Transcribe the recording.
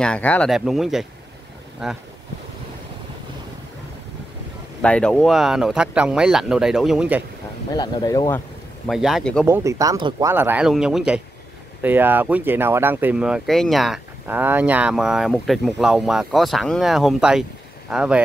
Nhà khá là đẹp luôn quý anh chị. Đầy đủ nội thất trong, máy lạnh đồ đầy đủ nha quý anh chị. Máy lạnh đồ đầy đủ ha. Mà giá chỉ có 4,8 tỷ thôi, quá là rẻ luôn nha quý anh chị. Thì quý anh chị nào đang tìm cái nhà mà một trệt một lầu mà có sẵn homestay về.